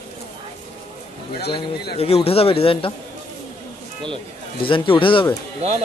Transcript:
Design এ কি উঠে যাবে ডিজাইনটা? ডিজাইন কি উঠে যাবে? না।